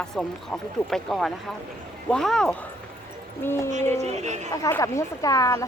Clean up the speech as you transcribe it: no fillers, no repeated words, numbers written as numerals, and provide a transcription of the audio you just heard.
สมของถูกๆไปก่อนนะคะ ว้าว มี คล้ายๆกับนิทรรศการนะ